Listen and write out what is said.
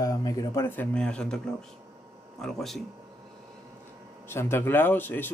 Me quiero parecerme a Santa Claus. Algo así. Santa Claus es